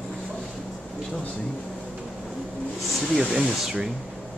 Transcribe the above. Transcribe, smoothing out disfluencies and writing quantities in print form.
Chelsea, city of industry.